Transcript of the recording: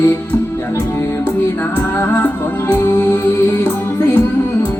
อย่าลืมพี่นะคนดี สิ้น